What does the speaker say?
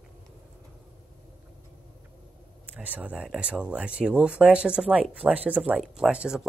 I saw that. I see little flashes of light, flashes of light, flashes of light.